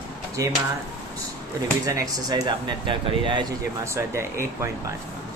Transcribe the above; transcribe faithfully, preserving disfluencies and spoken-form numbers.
જેમાં revision exercise આપણે અત્યારે કરી રહ્યા છીએ, જેમાં સ્વાધ્યાય એક પોઈન્ટ પાંચમાં.